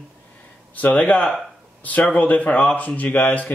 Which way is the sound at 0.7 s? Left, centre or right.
Left.